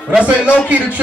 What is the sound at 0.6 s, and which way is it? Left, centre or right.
Speech, right.